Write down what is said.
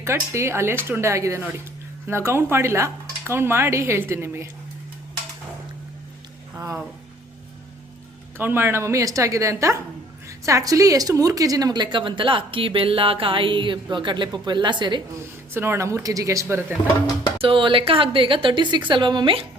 ಕಟ್ಟಿ ಅಲ್ಲಿ ಎಷ್ಟು ಉಂಡೆ ಆಗಿದೆ ನೋಡಿ. ನಾವು ಕೌಂಟ್ ಮಾಡಿಲ್ಲ, ಕೌಂಟ್ ಮಾಡಿ ಹೇಳ್ತೀನಿ ನಿಮಗೆ. ಹಾಂ, ಕೌಂಟ್ ಮಾಡೋಣ ಮಮ್ಮಿ ಎಷ್ಟಾಗಿದೆ ಅಂತ. ಸೊ ಆ್ಯಕ್ಚುಲಿ ಎಷ್ಟು 3 ಕೆಜಿ ನಮಗೆ ಲೆಕ್ಕ ಬಂತಲ್ಲ, ಅಕ್ಕಿ, ಬೆಲ್ಲ, ಕಾಯಿ, ಕಡಲೆಪಪ್ಪು ಎಲ್ಲ ಸೇರಿ. ಸೊ ನೋಡೋಣ 3 ಕೆಜಿಗೆ ಎಷ್ಟು ಬರುತ್ತೆ ಅಂತ. ಸೊ ಲೆಕ್ಕ ಹಾಕಿದೆ ಈಗ 36 ಅಲ್ವಾ ಮಮ್ಮಿ?